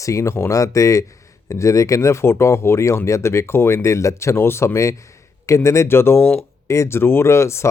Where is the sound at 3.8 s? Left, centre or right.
Left.